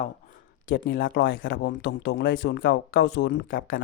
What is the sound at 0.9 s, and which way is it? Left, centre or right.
Speech, left.